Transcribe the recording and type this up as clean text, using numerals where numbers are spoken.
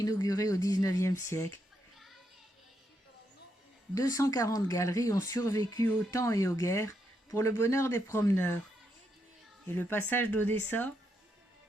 Inauguré au XIXe siècle. 240 galeries ont survécu au temps et aux guerres pour le bonheur des promeneurs. Et le passage d'Odessa?